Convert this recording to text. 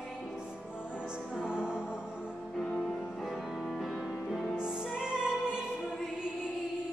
Was gone. Set me free.